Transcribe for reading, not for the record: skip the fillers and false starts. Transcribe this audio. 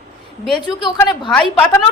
বেচুকে ওখানে ভাই পাতানোর।